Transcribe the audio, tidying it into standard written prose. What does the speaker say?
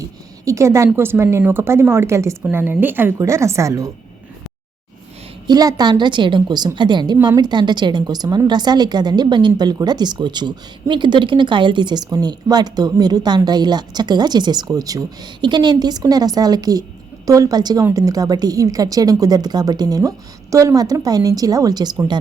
ఇక దానికోసమని నేను ఒక 10 మామిడికాయలు తీసుకున్నానండి, అవి కూడా రసాలు. ఇలా తాండ్ర చేయడం కోసం, అదే అండి మామిడి తాండ్ర చేయడం కోసం మనం రసాలే కాదండి బంగినపల్లి కూడా తీసుకోవచ్చు. మీకు దొరికిన కాయలు తీసేసుకుని వాటితో మీరు తాండ్ర ఇలా చక్కగా చేసేసుకోవచ్చు. ఇక నేను తీసుకున్న రసాలకి తోలు పలుచగా ఉంటుంది కాబట్టి ఇవి కట్ చేయడం కుదరదు కాబట్టి నేను తోలు మాత్రం పైనుంచి ఇలా ఒలిచేసుకుంటాను.